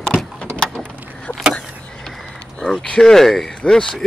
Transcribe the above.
Okay, this